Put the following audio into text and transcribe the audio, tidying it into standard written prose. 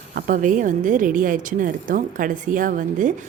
அப்போவே வந்து ரெடி ஆயிடுச்சுன்னு அர்த்தம். கடைசியாக வந்து.